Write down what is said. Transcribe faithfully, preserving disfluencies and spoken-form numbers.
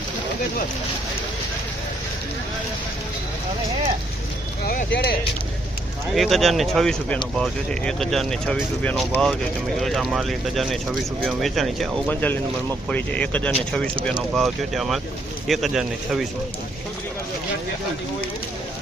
એક હજાર ને છવ્વીસ રૂપિયાનો ભાવ થયો છે. એક હજાર ને છવ્વીસ રૂપિયાનો ભાવ છે. તમે જો, આ માલ એક હજાર ને છવ્વીસ રૂપિયામાં વેચાણી છે. ઓગણચાલીસ નંબર મગફળી છે. એક હજાર ને છવ્વીસ રૂપિયાનો ભાવ થયો છે. આ માલ એક હજાર ને છવ્વીસમાં.